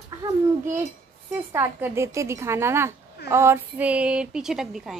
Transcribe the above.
हम गेट से स्टार्ट कर देते दिखाना ना, और फिर पीछे तक दिखाएं।